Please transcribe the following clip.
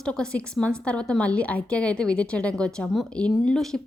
ఒక 6 మంత్స్ తర్వాత మళ్ళీ ఐకియాకి అయితే విజిట్ చేయడానికి వచ్చాము. ఇల్లు షిఫ్ట్.